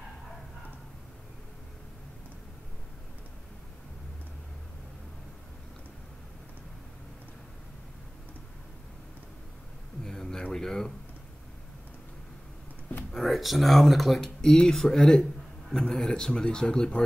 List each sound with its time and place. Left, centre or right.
10.0 s a sound: centre
10.5 s speech: centre
13.1 s a man's voice: centre